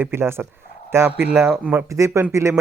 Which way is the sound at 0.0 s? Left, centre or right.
Right.